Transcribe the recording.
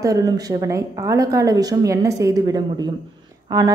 காத்தருளும் சிவனை ஆலகால விஷம் என்ன செய்து விட முடியும்? ஆனால்.